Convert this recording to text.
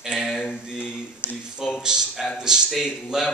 And the folks at the state level.